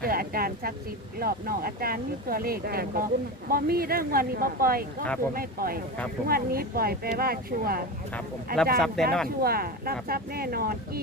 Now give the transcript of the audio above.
เจออาจารย์ศักดิ์สิทธิ์รอบนอกอาจารย์มีตัวเลขเด่นบ่บ่มีเรื่องงวดนี้บ่ปล่อยก็คือไม่ปล่อย ครับผม งวดนี้ปล่อยแปลว่าชัวร์ ครับผม อาจารย์ รับทรัพย์แน่นอน ชัวร์รับทรัพย์แน่นอนกี่